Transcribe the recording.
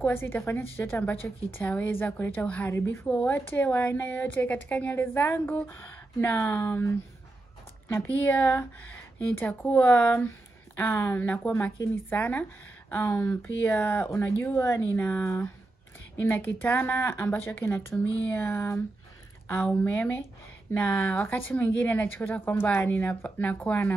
Kuwa sitafanya chochote ambacho kitaweza kuleta uharibifu wowote wa aina yoyote katika nywele zangu, na pia nitakuwa nakuwa makini sana. Pia unajua nina kitana ambacho kinatumia umeme, na wakati mwingine najikuta kwamba nakuwa na.